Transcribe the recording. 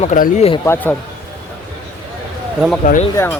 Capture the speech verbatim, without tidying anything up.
રમકડા લઈએ છે પાછળ, રમકડા લઈ ગયા.